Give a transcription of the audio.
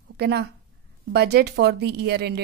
ಓಕೆನಾ? Budget for the year ended.